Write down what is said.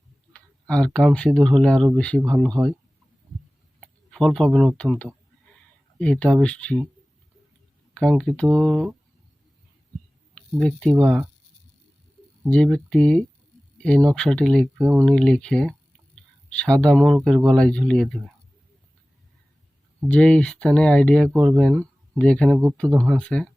আর কামসিঁদুর হলে আরও বেশি ভালো হয়, ফল পাবেন অত্যন্ত। এই তাবিজটি কাঙ্ক্ষিত ব্যক্তি বা যে ব্যক্তি এই নকশাটি লিখবে উনি লিখে সাদা মোরগের গলায় ঝুলিয়ে দেবে। যে স্থানে আইডিয়া করবেন যেখানে গুপ্তধন আছে।